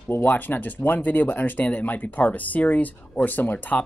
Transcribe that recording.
will watch not just one video, but understand that it might be part of a series or a similar topic.